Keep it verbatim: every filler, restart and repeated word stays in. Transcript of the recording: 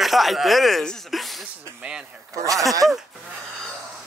I did it. This is a this is a man haircut. First time.